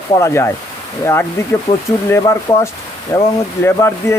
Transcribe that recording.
করা যায়। একদিকে প্রচুর লেবার কস্ট এবং লেবার দিয়ে।